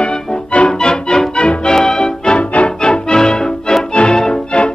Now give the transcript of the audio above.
(no speech)